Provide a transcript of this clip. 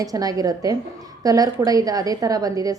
ಚೆನ್ನಾಗಿರುತ್ತೆ. ಕಲರ್ ಕೂಡ ಇದು ಅದೇ ಥರ ಬಂದಿದೆ.